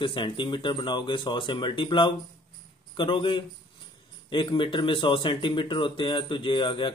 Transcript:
Centimetre बनाओगे, 100 से multiply करोगे, 1 मीटर में 100 सेंटीमीटर होते हैं, तो ये आ गया।